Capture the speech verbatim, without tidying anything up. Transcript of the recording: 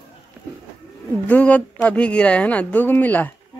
दो गो अभी गिरा है ना, दो गो मिला।